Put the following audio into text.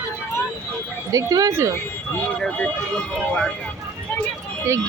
দেখতে পেয়েছো? এই।